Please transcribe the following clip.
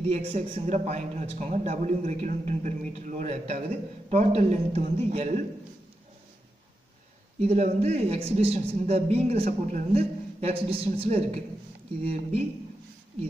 இது எக்ஸ் எக்ஸுங்கிற பாயிண்ட்னு வச்சுக்கோங்க. டபிள்யூங்கிற kilonewton per metre load act ஆகுது. டோட்டல் லென்த் வந்து எல். இதில் வந்து எக்ஸ் டிஸ்டன்ஸ், இந்த பிங்கிற சப்போர்ட்லேருந்து எக்ஸ் டிஸ்டன்ஸில் இருக்குது. இது பி.